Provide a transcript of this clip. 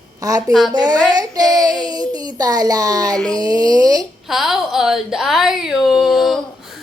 Happy Happy birthday, Tita Lali! How old are you?